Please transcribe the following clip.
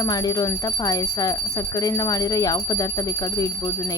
ಮಾಡಿರುವಂಥ ಪಾಯಸ, ಸಕ್ಕರೆಯಿಂದ ಮಾಡಿರೋ ಯಾವ ಪದಾರ್ಥ ಬೇಕಾದರೂ ಇಡ್ಬೋದು.